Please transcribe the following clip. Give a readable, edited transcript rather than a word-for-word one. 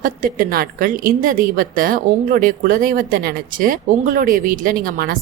48 நாட்கள் இந்த தீபத்தை உங்களுடைய குலதெய்வத்தை நினைச்சு உங்களுடைய வீட்டில் நீங்க மனசார